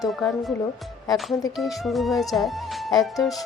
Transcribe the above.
দোকানগুলো এখন থেকেই শুরু হয়ে যায়। এত।